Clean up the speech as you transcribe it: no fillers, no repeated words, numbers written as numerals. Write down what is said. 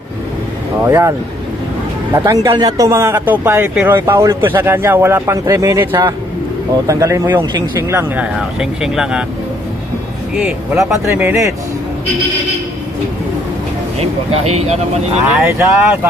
Oh, yan. Natanggal niya to, mga katupay, pero ipaulit ko sa kanya, wala pang 3 minutes ha. Oh, tanggalin mo yung sing-sing lang. Yan, sing-sing lang ha. Sige, wala pang 3 minutes. Eh, pagkahiya naman ini. Ay, sir.